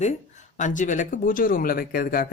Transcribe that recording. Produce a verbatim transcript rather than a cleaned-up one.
அஞ்சு விளக்கு பூஜை ரூமில் வைக்கிறதுக்காக.